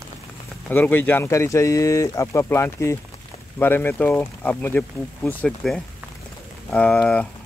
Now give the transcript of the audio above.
अगर कोई जानकारी चाहिए आपका प्लांट की बारे में तो आप मुझे पूछ सकते हैं।